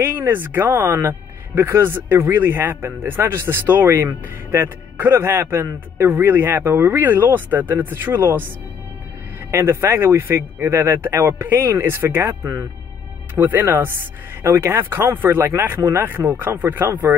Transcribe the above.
Pain is gone because it really happened. It's not just a story that could have happened. It really happened. We really lost it, and it's a true loss. And the fact that that our pain is forgotten within us, and we can have comfort like Nachmu, Nachmu, comfort, comfort.